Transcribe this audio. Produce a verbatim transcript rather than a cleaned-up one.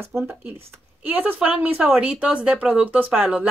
Punta y listo. Y esos fueron mis favoritos de productos para los labios.